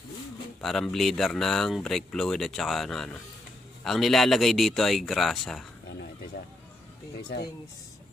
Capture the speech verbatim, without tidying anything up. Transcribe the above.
Parang bleeder ng brake fluid at saka ano, ano. Ang nilalagay dito ay grasa. Ano, ito isa. Ito isa. Things.